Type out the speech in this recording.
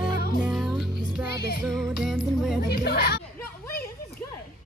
Now he's probably slow dancing with a beat. No, wait, this is good.